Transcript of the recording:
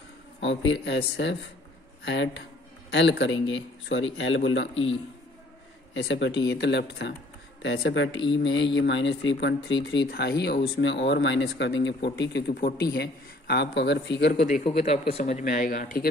और फिर SF eight L करेंगे, सॉरी एल बोल रहा हूँ, E, SF eight E, ये तो लेफ्ट था, तो SF eight ई में ये -3.33 था ही, और उसमें और माइनस कर देंगे 40, क्योंकि 40 है। आप अगर फिगर को देखोगे तो आपको समझ में आएगा, ठीक है।